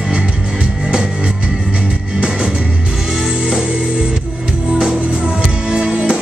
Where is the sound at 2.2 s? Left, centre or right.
Right.